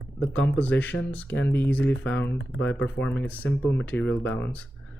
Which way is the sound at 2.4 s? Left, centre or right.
Left.